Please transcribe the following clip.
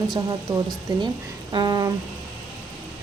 ಸಹ ತೋರಿಸ್ತೀನಿ.